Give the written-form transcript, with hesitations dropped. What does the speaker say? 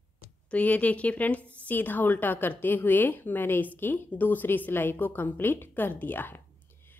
तो ये देखिए फ्रेंड्स, सीधा उल्टा करते हुए मैंने इसकी दूसरी सिलाई को कंप्लीट कर दिया है।